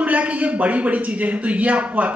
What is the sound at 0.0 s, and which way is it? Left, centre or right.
A man's voice, right.